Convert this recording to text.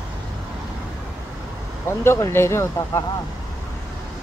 언덕을 내려오다가.